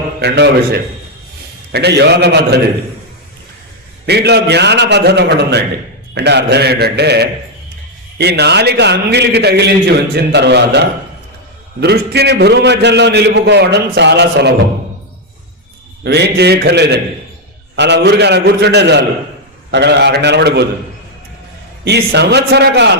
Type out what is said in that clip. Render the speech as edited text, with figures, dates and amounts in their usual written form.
రెండవ విషయం అంటే యోగ పద్ధతి ఇది. దీంట్లో జ్ఞాన పద్ధతి ఒకటి ఉందండి. అంటే అర్థం ఏంటంటే, ఈ నాలిక అంగిలికి తగిలించి ఉంచిన తర్వాత దృష్టిని భ్రూమధ్యంలో నిలుపుకోవడం చాలా సులభం. నువ్వేం చేయక్కర్లేదండి, అలా ఊరికి అలా కూర్చుంటే చాలు, అక్కడ నిలబడిపోతుంది. ఈ సంవత్సర కాలం.